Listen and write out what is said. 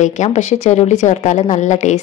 ഉപയോഗിക്കാം, പക്ഷേ ചെറുള്ളി ചേർത്താൽ നല്ല ടേസ്റ്റ്.